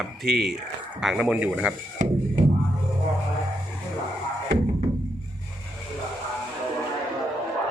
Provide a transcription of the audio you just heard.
ที่อ่างน้ำมนต์อยู่นะครับ